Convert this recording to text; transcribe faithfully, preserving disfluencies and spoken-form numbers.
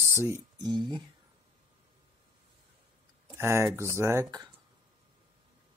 C E exec.